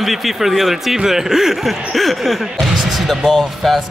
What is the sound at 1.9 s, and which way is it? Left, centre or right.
Speech, centre.